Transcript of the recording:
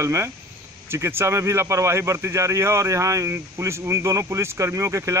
में चिकित्सा में भी लापरवाही बरती जा रही है और यहाँ उन दोनों पुलिस कर्मियों के खिलाफ।